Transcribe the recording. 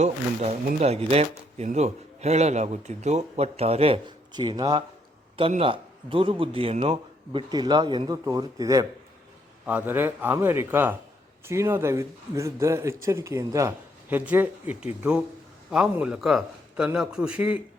ಮುಂದಾಗಿದೆ ಎಂದು ಹೇಳಲಾಗುತ್ತಿದ್ದು, ಒಟ್ಟಾರೆ ಚೀನಾ ತನ್ನ ದುರ್ಬುದ್ಧಿಯನ್ನು ಬಿಟ್ಟಿಲ್ಲ ಎಂದು ತೋರುತ್ತಿದೆ. ಆದರೆ ಅಮೆರಿಕ ಚೀನಾದ ವಿರುದ್ಧ ಎಚ್ಚರಿಕೆಯಿಂದ ಹೆಜ್ಜೆ ಇಟ್ಟಿದ್ದು, ಆ ಮೂಲಕ ತನ್ನ ಕೃಷಿ.